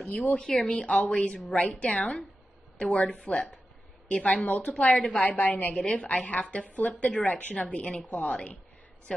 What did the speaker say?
You will hear me always write down the word flip. If I multiply or divide by a negative, I have to flip the direction of the inequality. So